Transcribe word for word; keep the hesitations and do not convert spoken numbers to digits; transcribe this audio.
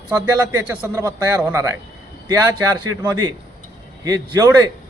सध्याला त्याच्या संदर्भात तयार होणार आहे. त्या चार्जशीटमध्ये हे जेवढे